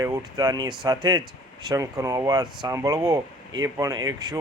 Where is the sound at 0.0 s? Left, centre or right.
Centre.